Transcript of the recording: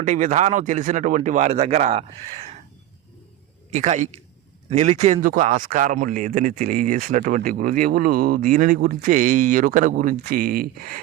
విధానం తెలిసినటువంటి వారి దగ్గర ఇక నిలిచేందుకు ఆస్కారము లేదని తెలియజేసినటువంటి గురుదేవులు దీనిని గురించే, ఈ ఎరుకను గురించి.